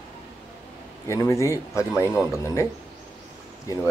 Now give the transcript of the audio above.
8-10 మయంగా ఉంటుందండి. దీని.